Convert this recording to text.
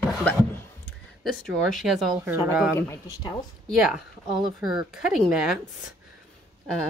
But this drawer, she has all her... Shall I go get my dish towels? Yeah, all of her cutting mats.